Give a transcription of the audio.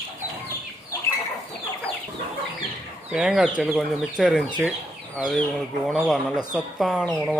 தேங்காய் செல்லு கொஞ்சம் மிச்சம் இருந்துச்சு, அது உங்களுக்கு உணவாக நல்ல சத்தான உணவாக.